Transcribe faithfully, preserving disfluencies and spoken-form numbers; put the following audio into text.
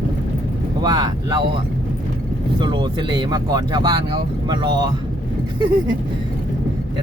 เพราะว่าเรา สโลเสเลมาก่อนชาวบ้านเขามารอ จะ